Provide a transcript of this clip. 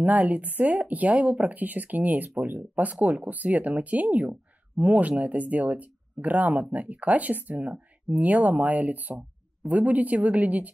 На лице я его практически не использую, поскольку светом и тенью можно это сделать грамотно и качественно, не ломая лицо. Вы будете выглядеть.